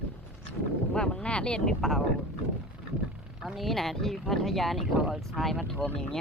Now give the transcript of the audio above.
ว่ามันน่าเล่นหรือเปล่า ตอนนี้นะที่พัทยานี่เขาเอาทรายมาถมอย่างเงี้ย